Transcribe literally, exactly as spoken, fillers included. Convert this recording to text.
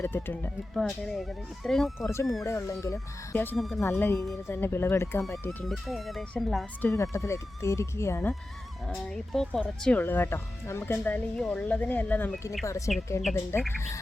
എടുത്തിട്ടുണ്ട്. ഇപ്പോൾ അങ്ങനെ ഏകദേശം ഇത്രയും കുറച്ച് മൂടേ ഉള്ളെങ്കിലും അത്യാവശ്യം നമുക്ക് നല്ല രീതിയിൽ തന്നെ വിളവെടുക്കാൻ പറ്റിയിട്ടുണ്ട്. ഇപ്പോൾ ഏകദേശം ലാസ്റ്റ് ഒരു ഘട്ടത്തിലേക്ക് എത്തിയിരിക്കുകയാണ്. ഇപ്പോൾ കുറച്ചേ ഉള്ളൂ കേട്ടോ. നമുക്കെന്തായാലും ഈ ഉള്ളതിനെയെല്ലാം നമുക്കിനി പറിച്ചെടുക്കേണ്ടതുണ്ട്.